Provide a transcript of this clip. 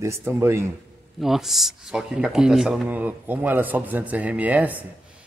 Desse tamanho. Nossa. Só que o que acontece, como ela é só 200 RMS,